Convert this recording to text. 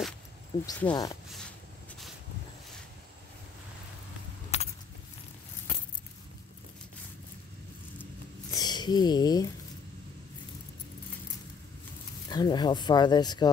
It's not. T. I don't know how far this goes.